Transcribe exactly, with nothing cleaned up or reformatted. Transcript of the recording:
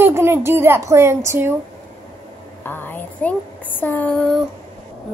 You're gonna do that plan too? I think so.